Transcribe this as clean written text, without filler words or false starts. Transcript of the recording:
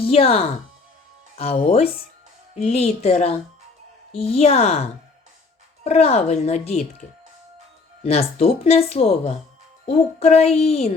Я. А ось літера Я. Правильно, дітки. Наступне слово Україна.